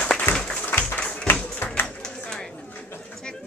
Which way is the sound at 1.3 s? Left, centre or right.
Left.